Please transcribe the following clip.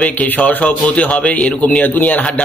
কে সহসভাপতি হবে, এরকম নিয়ে দুনিয়ার হাড্ডা।